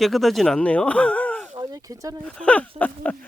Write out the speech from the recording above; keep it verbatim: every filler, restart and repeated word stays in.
깨끗하진 않네요. 아니, 괜찮아요. 상관없어요.